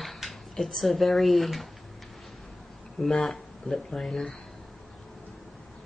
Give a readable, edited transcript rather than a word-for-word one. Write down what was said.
It's a very matte lip liner.